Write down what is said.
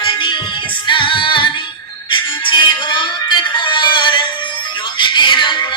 স্নানে শুচি হোক ধরা রসের।